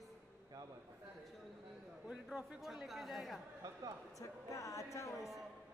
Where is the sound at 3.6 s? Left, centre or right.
Right.